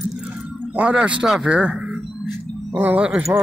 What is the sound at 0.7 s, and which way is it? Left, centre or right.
Speech, centre.